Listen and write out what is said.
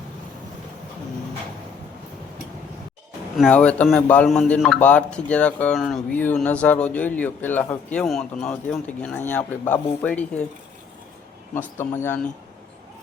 ને હવે તમે બાલ મંદિરનો બહારથી જરાક વ્યૂ નજારો જોઈ લ્યો. પહેલાં હવે કેવું હતું ને હવે કેવું થઈ ગયું. અહીંયા આપણી બાબુ પડી છે મસ્ત મજાની.